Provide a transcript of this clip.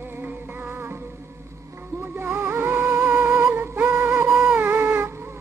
منهنجو حال سارا.